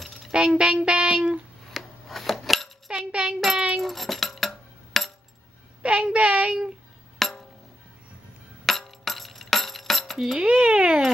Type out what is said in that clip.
Bang, bang, bang. Bang, bang, bang. Bang, bang. Yeah.